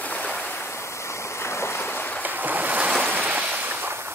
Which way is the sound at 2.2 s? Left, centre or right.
Right.